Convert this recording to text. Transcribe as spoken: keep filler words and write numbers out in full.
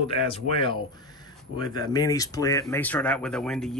As well with a mini split. May start out with a window.